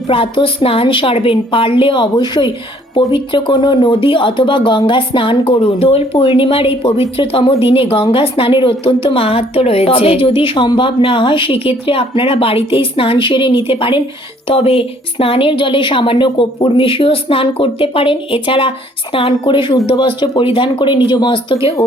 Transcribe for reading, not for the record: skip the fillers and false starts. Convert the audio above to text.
প্রাতঃ স্নান সারবেন। পারলে অবশ্যই পবিত্র কোনো নদী অথবা গঙ্গা স্নান করুন। দোল পূর্ণিমার এই পবিত্রতম দিনে গঙ্গা স্নানের অত্যন্ত মাহাত্ম্য রয়েছে। তবে যদি সম্ভব না হয় সেক্ষেত্রে আপনারা বাড়িতেই স্নান সেরে নিতে পারেন। তবে স্নানের জলে সামান্য কর্পূর মিশিয়েও স্নান করতে পারেন। এছাড়া স্নান করে শুদ্ধ বস্ত্র পরিধান করে নিজ মস্তকে।